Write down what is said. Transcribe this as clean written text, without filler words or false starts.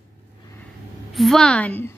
1.